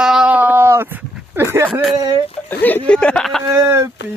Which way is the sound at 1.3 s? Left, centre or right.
Right.